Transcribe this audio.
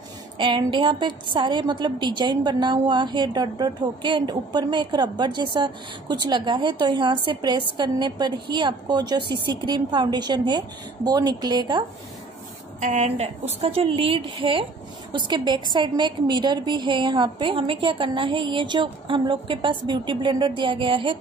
And यहाँ पे सारे मतलब डिजाइन बना हुआ है डॉट डॉट होके, एंड ऊपर में एक रबर जैसा कुछ लगा है, तो यहाँ से प्रेस करने पर ही आपको जो CC cream foundation है वो निकलेगा। एंड उसका जो लीड है उसके बैक साइड में एक मिरर भी है। यहाँ पे हमें क्या करना है, ये जो हम लोग के पास ब्यूटी ब्लेंडर दिया गया है।